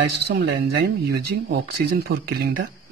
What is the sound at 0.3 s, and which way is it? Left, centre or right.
Speech, right.